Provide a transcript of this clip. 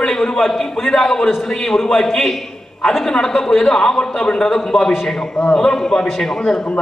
உருவாக்கி புதிதாக ஒரு சிலையை உருவாக்கி அதுக்கு நடத்தக்கூடியது ஆவர்த்தம் அப்படின்றது கும்பாபிஷேகம். முதல் கும்பாபிஷேகம்.